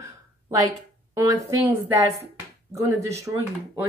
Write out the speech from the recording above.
Like, on things that's going to destroy you, on